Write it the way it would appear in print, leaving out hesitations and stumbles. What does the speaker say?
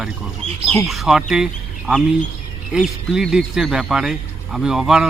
করব। খুব শর্টে আমি এই স্প্লিট ডিস্কের ব্যাপারে আমি ওভারঅল।